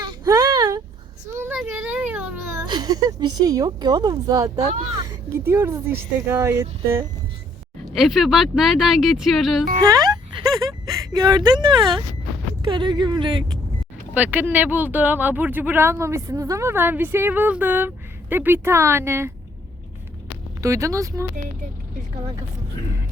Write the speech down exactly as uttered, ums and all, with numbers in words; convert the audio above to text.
Ha. Sonunda göremiyoruz. Bir şey yok ki oğlum zaten. Gidiyoruz işte gayet de. Efe bak nereden geçiyoruz. Ha? Gördün mü? Karagümrük. Bakın ne buldum. Abur cubur almamışsınız ama ben bir şey buldum. De bir tane. Duydunuz mu? Dedik. İlk kalan kafa.